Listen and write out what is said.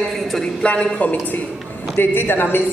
Thank you to the planning committee. They did an amazing